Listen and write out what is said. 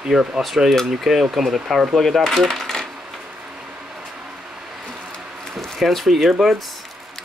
Europe, Australia, and UK. It'll come with a power plug adapter. Hands-free earbuds.